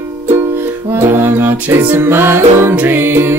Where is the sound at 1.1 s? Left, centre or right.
Right.